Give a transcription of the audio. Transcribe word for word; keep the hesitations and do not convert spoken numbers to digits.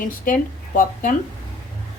Instant popcorn.